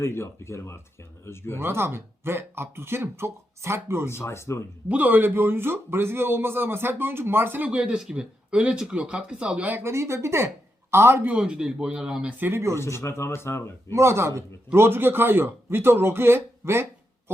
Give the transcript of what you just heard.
Gidiyor Abdülkerim artık yani. Özgüven. Murat abi ve Abdülkerim çok sert bir oyuncu. Sayesli oyuncu. Bu da öyle bir oyuncu. Brezilyalı olmasına rağmen sert bir oyuncu. Marcelo Guedes gibi. Öne çıkıyor, katkı sağlıyor. Ayakları iyi ve bir de ağır bir oyuncu değil boyuna rağmen. Seri bir oyuncu. Beşiktaş'ı ben tamamen sana bıraktım. Murat abi, Rodrigo Caio, Vitor Roque ve